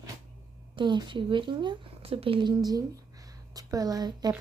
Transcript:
Tem a figurinha, super lindinha. Tipo, ela é